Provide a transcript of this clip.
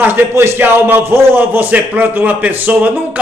Mas depois que a alma voa, você planta uma pessoa, nunca.